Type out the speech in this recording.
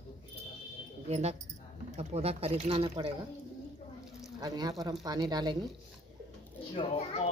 गेंदा का पौधा खरीदना नहीं पड़ेगा। अब यहाँ पर हम पानी डालेंगे।